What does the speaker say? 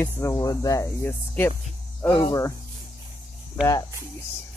Piece of the wood that you skipped over that piece.